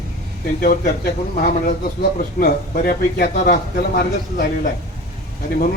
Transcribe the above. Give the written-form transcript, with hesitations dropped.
त्यांच्यावर चर्चा करून महामंडळाचा सुद्धा प्रश्न बऱ्यापैकी आता रस्त्याला मार्गस्थ झालेला आहे आणि म्हणून.